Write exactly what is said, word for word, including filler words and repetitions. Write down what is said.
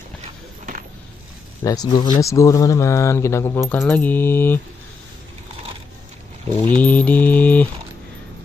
Let's go, let's go teman-teman. Kita kumpulkan lagi. Widih.